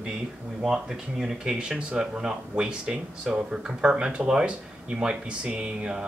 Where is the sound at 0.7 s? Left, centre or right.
Centre.